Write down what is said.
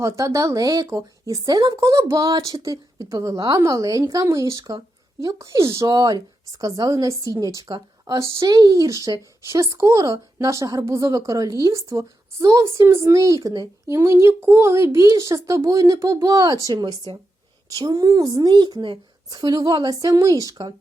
Та далеко і все навколо бачити, відповіла маленька мишка. Який жаль, сказали насіннячка. А ще гірше, що скоро наше гарбузове королівство зовсім зникне, і ми ніколи більше з тобою не побачимося. Чому зникне? Схвилювалася мишка.